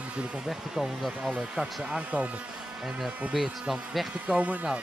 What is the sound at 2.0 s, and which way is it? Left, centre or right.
Speech, right.